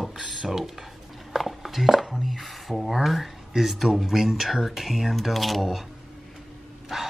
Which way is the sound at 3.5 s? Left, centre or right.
Centre.